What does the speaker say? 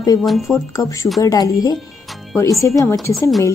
पे 1/4 cup sugar डाली है और इसे भी हम अच्छे से मेल्ट।